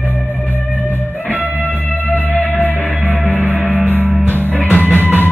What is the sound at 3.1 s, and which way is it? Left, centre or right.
Music, centre.